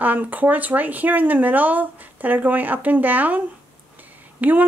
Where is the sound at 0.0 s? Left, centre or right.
Right.